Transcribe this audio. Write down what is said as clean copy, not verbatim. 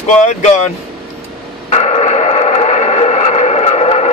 Squad gone.